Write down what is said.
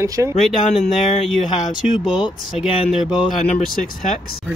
Right down in there you have two bolts. Again, they're both number 6 hex. We're